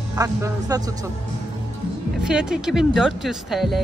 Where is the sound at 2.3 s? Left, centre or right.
Centre.